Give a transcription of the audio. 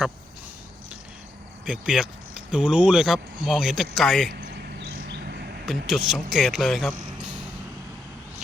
ครับ เปียกๆดูรู้เลยครับ มองเห็นแต่ไกล เป็นจุดสังเกตเลยครับ